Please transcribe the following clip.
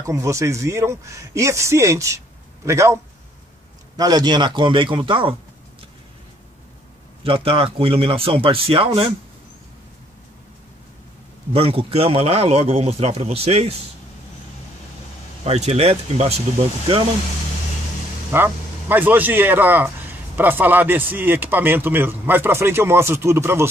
Como vocês viram, e eficiente. Legal? Dá uma olhadinha na Kombi aí como tá, ó. Já tá com iluminação parcial, né? Banco cama lá, logo eu vou mostrar para vocês. Parte elétrica embaixo do banco cama, tá? Mas hoje era para falar desse equipamento mesmo. Mais para frente eu mostro tudo para vocês.